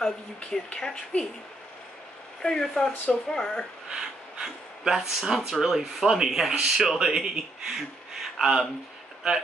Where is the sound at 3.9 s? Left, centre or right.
Centre.